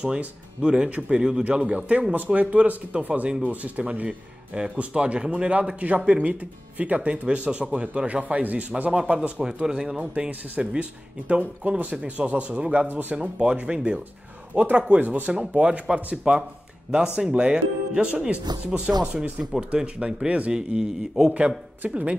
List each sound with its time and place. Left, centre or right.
0.0 s a man's voice: right
14.5 s speech: right
19.7 s a man's voice: centre
20.2 s speech: right
20.5 s a man's voice: centre
21.8 s speech: right